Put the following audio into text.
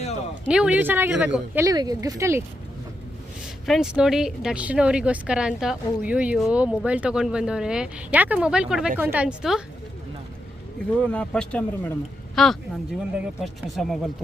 ನೀವು ಚೆನ್ನಾಗಿರ್ಬೇಕು. ಎಲ್ಲಿ ಗಿಫ್ಟಲ್ಲಿ? ಫ್ರೆಂಡ್ಸ್ ನೋಡಿ, ದರ್ಶನ್ ಅವರಿಗೋಸ್ಕರ ಅಂತ ಅಯ್ಯೋಯ್ಯೋ ಮೊಬೈಲ್ ತೊಗೊಂಡು ಬಂದವ್ರೆ. ಯಾಕೆ ಮೊಬೈಲ್ ಕೊಡಬೇಕು ಅಂತ ಅನಿಸ್ತು? ಇದು ನಾ ಫಸ್ಟ್ ಟೈಮ್ ರೀ ಮೇಡಮ್. ನನ್ನ ಜೀವನದಾಗ ಫಸ್ಟ್ ಹೊಸ ಮೊಬೈಲ್.